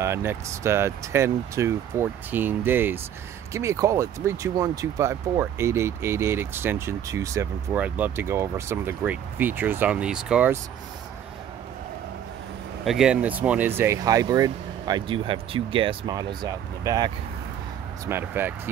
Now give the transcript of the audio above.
Next 10 to 14 days. Give me a call at 321-254-8888, extension 274. I'd love to go over some of the great features on these cars. Again, this one is a hybrid. I do have two gas models out in the back. As a matter of fact,